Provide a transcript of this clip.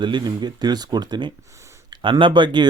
ನಿಮಗೆ ತಿಳಿಸ್ಕೊಡ್ತೀನಿ. ಅನ್ನಭಾಗ್ಯ.